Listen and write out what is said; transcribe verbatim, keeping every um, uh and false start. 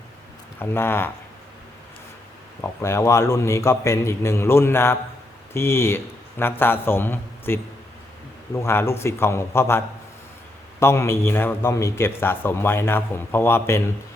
ด้านหน้า บอกแล้วว่ารุ่นนี้ก็เป็นอีกหนึ่งรุ่นนะครับ ที่นักสะสมศิษย์ ลูกหาลูกศิษย์ของหลวงพ่อพัด ต้องมีนะต้องมีเก็บสะสมไว้นะครับผมเพราะว่าเป็น